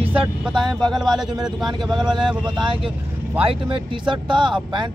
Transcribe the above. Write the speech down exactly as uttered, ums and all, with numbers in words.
T shirt बताएं बगल वाले, जो मेरे दुकान के बगल वाले हैं, वो बताएं कि वाइट में टी शर्ट था और पैंट।